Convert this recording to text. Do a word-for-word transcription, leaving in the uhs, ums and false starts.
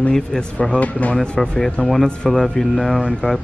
Leaf is for hope, and one is for faith, and one is for love, you know, and God.